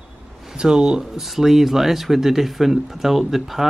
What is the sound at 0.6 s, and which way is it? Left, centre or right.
Speech, centre.